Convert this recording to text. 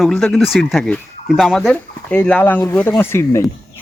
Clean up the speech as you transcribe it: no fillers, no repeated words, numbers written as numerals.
ওগুলোতে কিন্তু সিড থাকে, কিন্তু আমাদের এই লাল আঙুরগুলোতে কোনো সিড নেই।